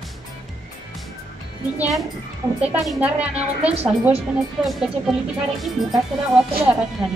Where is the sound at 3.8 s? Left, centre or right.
Right.